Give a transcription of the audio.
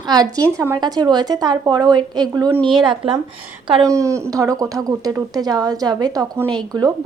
আর jeans আমার কাছে রয়েছে, তারপরেও এগুলো নিয়ে রাখলাম, কারণ ধরো কোথাও ঘুরতে টুরতে যাওয়া যাবে তখন এইগুলো।